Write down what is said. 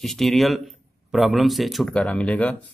हिस्टीरियल problem से छुटकारा मिलेगा।